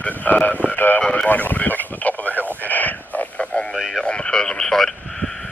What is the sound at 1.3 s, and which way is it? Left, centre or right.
Radio, left.